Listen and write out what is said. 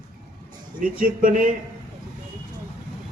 निश्चितपणे.